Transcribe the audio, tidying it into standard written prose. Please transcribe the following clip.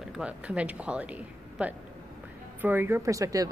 about convention quality. But for your perspective